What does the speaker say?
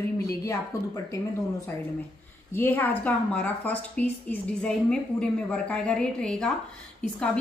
मिलेगी आपको दुपट्टे में दोनों साइड में। ये है आज का हमारा फर्स्ट पीस। इस डिजाइन में पूरे में वर्क आएगा। रेट रहेगा इसका भी।